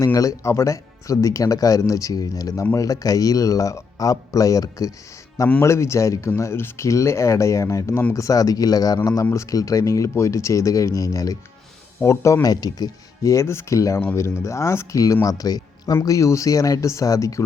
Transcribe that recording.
നിങ്ങൾ അവിടെ ശ്രദ്ധിക്കേണ്ട കാര്യം എന്ന് വെച്ച് കഴിഞ്ഞാൽ നമ്മളുടെ കയ്യിലുള്ള ആ പ്ലെയർക്ക് നമ്മൾ വിചാരിക്കുന്ന ഒരു സ്കില്ല് ആഡ് ചെയ്യാനായിട്ട് നമുക്ക് സാധിക്കില്ല. കാരണം നമ്മൾ സ്കിൽ ട്രെയിനിങ്ങിൽ പോയിട്ട് ചെയ്ത് കഴിഞ്ഞ് കഴിഞ്ഞാൽ ഓട്ടോമാറ്റിക് ഏത് സ്കില്ലാണോ വരുന്നത് ആ സ്കില്ല് മാത്രമേ നമുക്ക് യൂസ് ചെയ്യാനായിട്ട് സാധിക്കുള്ളൂ.